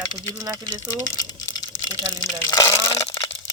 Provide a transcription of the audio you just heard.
આખું જીરું નાખી દઈશું, મીઠા લીમડાના પાન.